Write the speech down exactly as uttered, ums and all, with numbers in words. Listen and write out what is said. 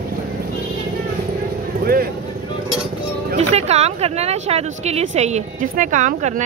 जिसने काम करना है ना शायद उसके लिए सही है, जिसने काम करना है।